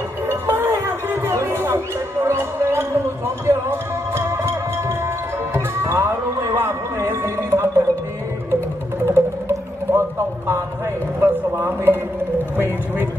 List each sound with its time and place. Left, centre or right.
0.3 s music: right
9.0 s music: right
11.1 s a sound: right
12.5 s clip-clop: right